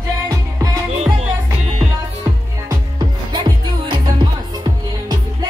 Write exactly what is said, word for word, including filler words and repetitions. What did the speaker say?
Journey, the earnings are just for the plus. Gratitude is a must. Yeah,